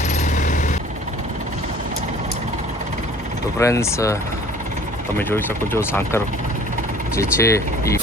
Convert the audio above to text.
તો ફ્રેન્ડ્સ, તમે જોઈ શકો છો, સાંકર જે છે એ.